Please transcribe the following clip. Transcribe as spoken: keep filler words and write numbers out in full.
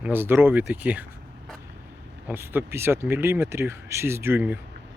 На здорові такі. Он сто п'ятдесят міліметрів, шість дюймів.